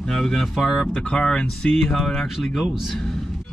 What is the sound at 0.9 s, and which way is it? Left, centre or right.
Speech, centre.